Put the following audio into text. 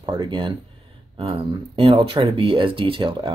Part again. And I'll try to be as detailed